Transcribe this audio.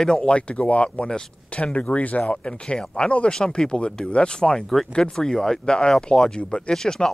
I don't like to go out when it's 10 degrees out and camp. I know there's some people that do. That's fine. Great, good for you. I applaud you, but it's just not